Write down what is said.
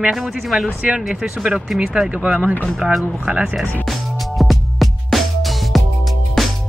Me hace muchísima ilusión y estoy súper optimista de que podamos encontrar algo, ojalá sea así.